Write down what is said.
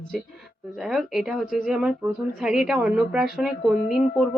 তো যাই হোক, এটা হচ্ছে যে আমার প্রথম শাড়ি। এটা অন্নপ্রাশনে কোন দিন পরবো।